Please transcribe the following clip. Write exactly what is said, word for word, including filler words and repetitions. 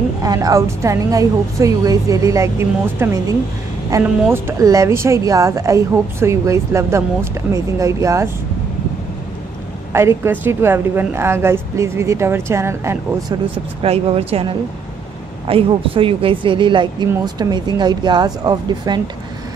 And outstanding. I hope so you guys really like the most amazing and most lavish ideas. I hope so you guys love the most amazing ideas. I request you to everyone, uh, guys, please visit our channel and also do subscribe our channel. I hope so you guys really like the most amazing ideas of different.